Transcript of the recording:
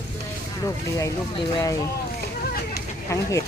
ลูกเดือย ลูกเดือย ทั้งเห็ด